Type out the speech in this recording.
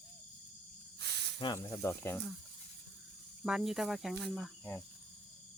งามนะครับ ดอกแข็ง บานอยู่แต่ว่าแข็งมันบ่ แข็ง